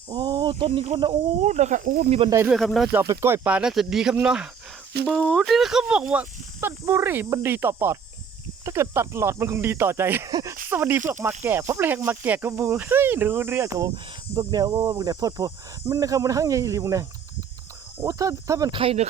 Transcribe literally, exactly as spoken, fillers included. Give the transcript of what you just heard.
โอ้ต้นนี้ก็นะโอ้นะครับโอ้มีบันไดด้วยครับน่าจะเอาไปก้อยปลาน่าจะดีครับเนาะ บูที่เขาบอกว่าตัดบุหรี่มันดีต่อปอด ถ้าเกิดตัดหลอดมันคงดีต่อใจ สวัสดีพวกมาแก่ผมแรงมาแก่ก็บูเฮ้ยรู้เรื่องครับผมเบิกแนวโอ้เบิกแนวโพดโพมันนะครับมันหั่งใหญ่อีหลีบุกแนว โอ้ถ้าถ้ามันใครเนี่ย